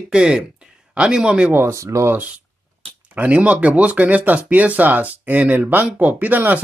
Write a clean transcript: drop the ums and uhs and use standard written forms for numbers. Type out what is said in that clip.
Que ánimo, amigos, los animo a que busquen estas piezas en el banco, pídanlas.